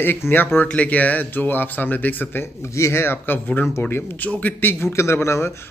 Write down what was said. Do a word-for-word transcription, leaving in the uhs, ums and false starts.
एक नया प्रोडक्ट लेके आया है जो आप सामने देख सकते हैं। ये है आपका वुडन पोडियम जो कि टीक वुड के अंदर बना हुआ है।